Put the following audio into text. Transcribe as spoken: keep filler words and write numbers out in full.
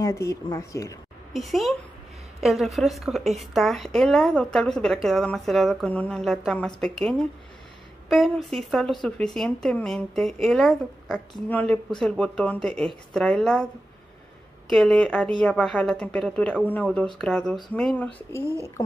Añadir más hielo. Y sí, el refresco está helado. Tal vez hubiera quedado más helado con una lata más pequeña, pero sí está lo suficientemente helado. Aquí no le puse el botón de extra helado, que le haría bajar la temperatura uno o dos grados menos. Y como